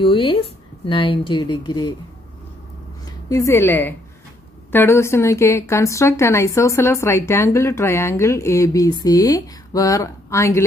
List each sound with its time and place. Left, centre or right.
0.0 s a woman's voice: left
3.1 s a woman's voice: centre